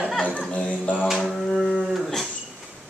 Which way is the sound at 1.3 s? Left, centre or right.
Centre.